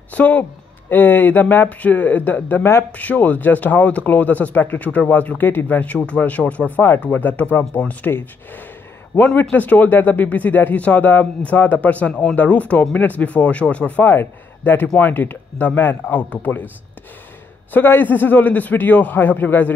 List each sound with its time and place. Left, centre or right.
0.1 s a woman's voice: left
0.8 s a man's voice: left
5.4 s a man's voice: left
7.8 s speech: left
9.1 s a man's voice: left
12.1 s speech: centre
14.0 s a man's voice: left
17.7 s a man's voice: left